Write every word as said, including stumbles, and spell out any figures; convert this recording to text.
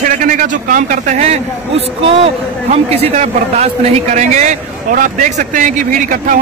छिड़कने का जो काम करते हैं उसको हम किसी तरह बर्दाश्त नहीं करेंगे। और आप देख सकते हैं कि भीड़ इकट्ठा।